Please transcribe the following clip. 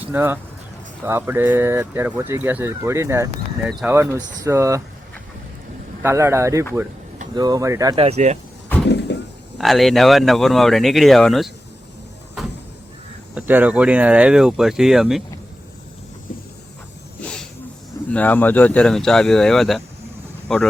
કૃષ્ણ. તો આપણે અત્યારે પહોંચી ગયા છે કોડીનાર ને જવાનું છે તાલાળા હરિપુર. જો અમારી ટાટા છે, આ લઈને હવારના પોરમાં આપણે નીકળી જવાનું છે. અત્યારે કોડીનાર હાઈવે ઉપર છીએ અમે ને આમાં જો અત્યારે અમે ચા પીવા આવ્યા હતા હોટલ.